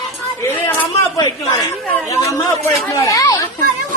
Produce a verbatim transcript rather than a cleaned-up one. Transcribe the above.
இது எங்க அம்மா போயிட்டு வரேன், எங்க அம்மா போயிட்டு வரேன்.